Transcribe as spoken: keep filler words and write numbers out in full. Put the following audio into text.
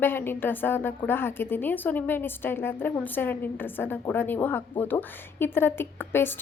ಹಣ್ಣಿನ ರಸನ ಕೂಡ ಹಾಕಿದ್ದೀನಿ. ಸೊ ನಿಂಬೆಹಣ್ಣು ಇಷ್ಟ ಇಲ್ಲ ಅಂದರೆ ಹುಣಸೆ ಹಣ್ಣಿನ ರಸನ ಕೂಡ ನೀವು ಹಾಕ್ಬೋದು. ಈ ಥರ ತಿಕ್ ಪೇಸ್ಟ್.